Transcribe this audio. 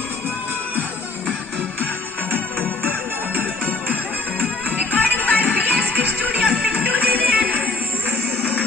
Recording by BSP Studio, Pintu.